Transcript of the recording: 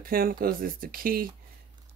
Pentacles is the key.